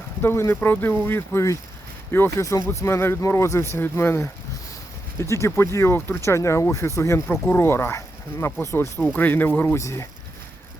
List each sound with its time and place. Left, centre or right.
0.2 s speech: left
2.4 s speech: left
9.1 s speech: left
9.7 s speech: left